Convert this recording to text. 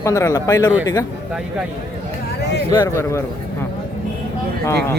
15ला पहिल्यावर होते का? बरं बरं बरं बरं हां हां.